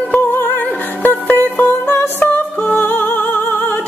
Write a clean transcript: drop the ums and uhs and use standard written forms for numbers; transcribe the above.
Born, the faithfulness of God.